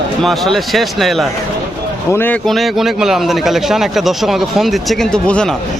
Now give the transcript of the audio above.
মার্শালের শেষ নাই এলা, অনেক অনেক অনেক মালের আমদানি কালেকশন। একটা দর্শক আমাকে ফোন দিচ্ছে কিন্তু বোঝে না।